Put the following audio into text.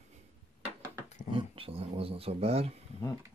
So that wasn't so bad.